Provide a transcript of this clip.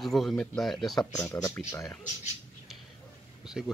Desenvolvimento dessa planta, da pitaia. Você